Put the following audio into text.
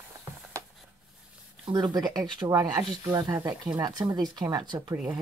A little bit of extra writing. I just love how that came out. Some of these came out so pretty. I